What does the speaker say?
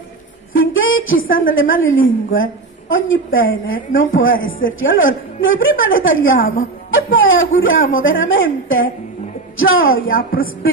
Finché ci stanno le male lingue, ogni bene non può esserci. Allora, noi prima le tagliamo e poi auguriamo veramente gioia, prosperità.